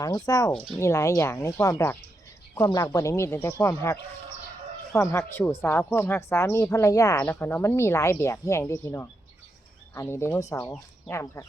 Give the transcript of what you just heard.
งเซา มีหลายอย่างในความรัก ความรักบ่ได้มีตั้งแต่ความฮัก ความฮักชู้สาว ความฮักสามีภรรยาเนาะค่ะเนาะ มันมีหลายแบบแฮงเด้พี่น้อง อันนี้ไดโนเสาร์ งามคัก